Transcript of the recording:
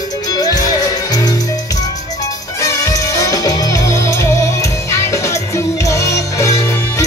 Oh, I like to walk with